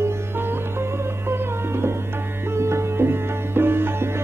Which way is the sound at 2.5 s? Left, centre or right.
Right.